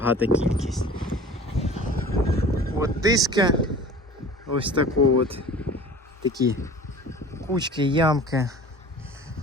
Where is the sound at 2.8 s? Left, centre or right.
Centre.